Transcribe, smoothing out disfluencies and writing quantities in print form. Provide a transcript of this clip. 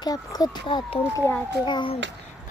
आपको दिखाता हूँ क्या क्या है।